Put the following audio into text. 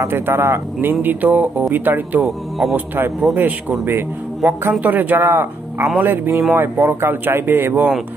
তাতে তারা নিন্দিত ও বিতাড়িত অবস্থায় প্রবেশ করবে। পক্ষান্তরে যারা আমলের বিনিময়ে পরকাল চাইবে এবং